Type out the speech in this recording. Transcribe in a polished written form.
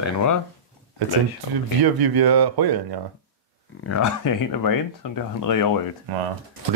Sein, oder? Jetzt sind wir, wie wir heulen, ja. Ja, der eine weint und der andere jault. Ja. Und